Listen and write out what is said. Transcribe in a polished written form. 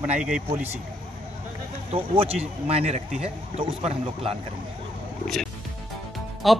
बनाई गई पॉलिसी, तो वो चीज़ मायने रखती है, तो उस पर हम लोग प्लान करेंगे। आप।